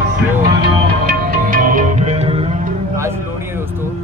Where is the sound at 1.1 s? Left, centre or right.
Right; by 3.6 s centre.